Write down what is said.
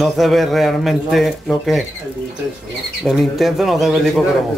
No se ve realmente lo que es. El intenso, ¿no? El intenso no se ve el lipocromo.